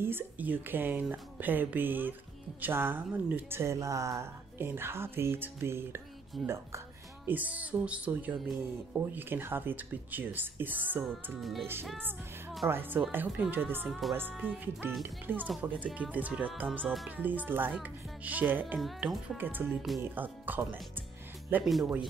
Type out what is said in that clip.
You can pair with jam, Nutella, and have it with milk. It's so, so yummy. Or you can have it with juice. It's so delicious. Alright, so I hope you enjoyed this simple recipe. If you did, please don't forget to give this video a thumbs up. Please like, share, and don't forget to leave me a comment. Let me know what you